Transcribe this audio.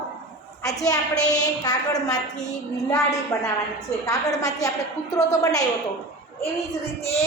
આજે આપણે કાગળમાંથી બિલાડી બનાવવાની છે. કાગળમાંથી આપણે કૂતરો તો બનાવ્યો હતો, એવી જ રીતે.